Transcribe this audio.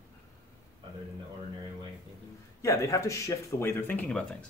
Other than the ordinary way of thinking? Yeah, they'd have to shift the way they're thinking about things.